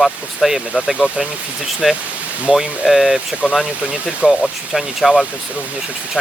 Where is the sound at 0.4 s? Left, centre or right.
Centre.